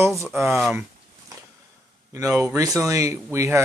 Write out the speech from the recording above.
You know, recently we